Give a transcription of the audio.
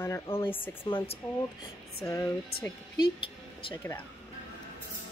Mine are only 6 months old, so take a peek, check it out.